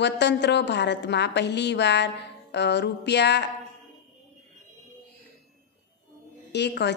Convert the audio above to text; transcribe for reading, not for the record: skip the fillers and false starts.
સ્વતંત્ર ભારતમાં પહેલીવાર રૂપિયા 1.